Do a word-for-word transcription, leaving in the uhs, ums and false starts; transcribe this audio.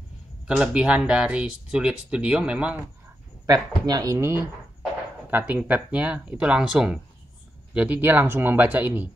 Kelebihan dari Sulit Studio memang padnya ini, cutting padnya itu langsung. Jadi dia langsung membaca ini.